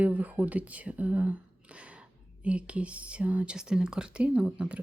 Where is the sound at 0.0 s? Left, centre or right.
Centre.